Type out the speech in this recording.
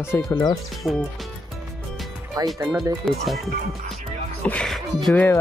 सही खोलो। ओ भाई तन्नो देख। अच्छा। दुए।